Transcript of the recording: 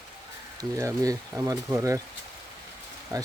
নিয়ে আমি আমার ঘরে।